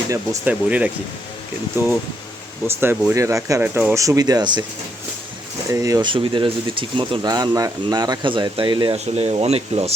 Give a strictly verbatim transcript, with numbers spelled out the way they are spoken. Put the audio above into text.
বস্তায় ভরে রাখি, কিন্তু বস্তায় ভরে রাখার একটা অসুবিধা আছে। এই অসুবিধাটা যদি ঠিকমতো না না রাখা যায় তাইলে আসলে অনেক লস।